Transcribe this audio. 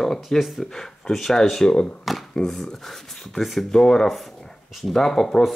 Вот есть включающие от 130 долларов, да, вопрос.